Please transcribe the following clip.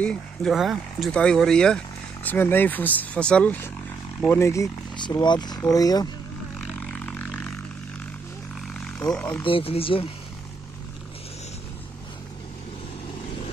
जो है जुताई हो रही है, इसमें नई फसल बोने की शुरुआत हो रही है। तो अब देख लीजिए।